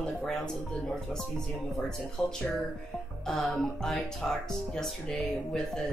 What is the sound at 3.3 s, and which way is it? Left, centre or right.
Speech, centre.